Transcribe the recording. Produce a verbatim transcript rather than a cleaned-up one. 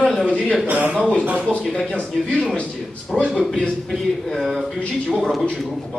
Генерального директора одного из московских агентств недвижимости с просьбой при, при, э, включить его в рабочую группу.